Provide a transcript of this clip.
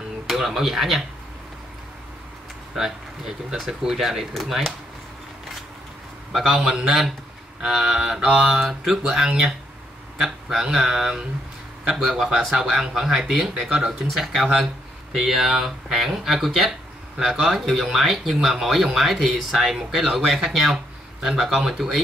Kiểu là máu giả nha. Rồi giờ chúng ta sẽ khui ra để thử máy. Bà con mình nên đo trước bữa ăn nha, cách khoảng cách bữa hoặc là sau bữa ăn khoảng 2 tiếng để có độ chính xác cao hơn. Thì hãng Accu-Chek là có nhiều dòng máy, nhưng mà mỗi dòng máy thì xài một cái loại que khác nhau, nên bà con mình chú ý.